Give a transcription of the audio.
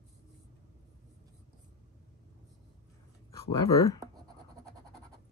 Clever.